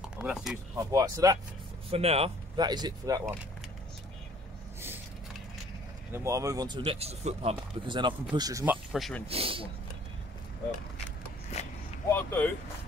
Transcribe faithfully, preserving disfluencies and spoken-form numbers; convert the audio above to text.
I'm gonna have to use the pump. Right, so that, for now, that is it for that one. And then what I move on to next is the foot pump, because then I can push as much pressure into this one. Uh, what I'll do,